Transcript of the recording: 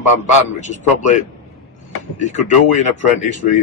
Man band, which is probably, you could do with an apprentice really.